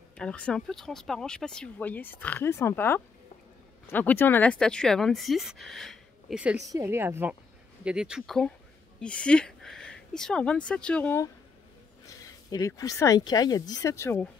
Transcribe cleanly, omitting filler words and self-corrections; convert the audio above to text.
Alors c'est un peu transparent, je sais pas si vous voyez, c'est très sympa. À côté, on a la statue à 26 et celle-ci, elle est à 20. Il y a des toucans ici, ils sont à 27 €. Et les coussins écailles à 17 €.